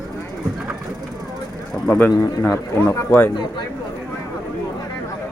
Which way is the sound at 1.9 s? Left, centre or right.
Left.